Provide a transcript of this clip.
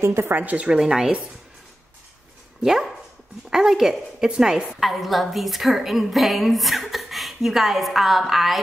Think the French is really nice. Yeah, I like it. It's nice. I love these curtain bangs. You guys, I